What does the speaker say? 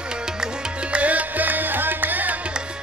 लूट लेते हैं ये।